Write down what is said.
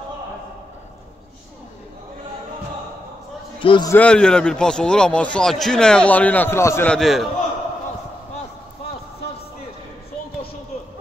Gözəl yerə bir pas olur, amma sakin ayaqları ilə xilas elədi. Pas, pas, sağ istəyir. Sol qoşuldu.